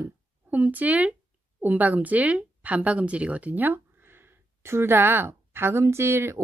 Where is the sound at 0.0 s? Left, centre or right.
Right.